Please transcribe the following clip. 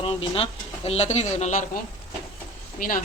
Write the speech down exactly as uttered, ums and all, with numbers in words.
அப்படின்னா எல்லாத்துக்கும் இது நல்லாயிருக்கும். மீனா.